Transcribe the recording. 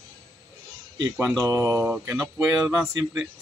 Y cuando que no puedas, va, siempre.